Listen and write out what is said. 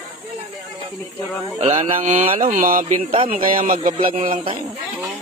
Pinicturean mo. Wala nang ano, mabintan, kaya mag-vlog na lang tayo.